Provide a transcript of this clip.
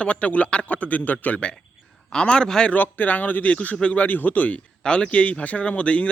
কথাবার্তাগুলো আর কতদিন ধরে চলবে? আমার ভাইয়ের রক্তে রাঙানো যদি 21শে ফেব্রুয়ারি হতোই, তাহলে কি এই ভাষাটার মধ্যে?